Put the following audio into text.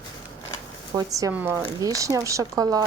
Потім вишня в шоколаді.